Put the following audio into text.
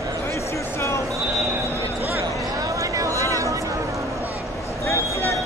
Brace yourself.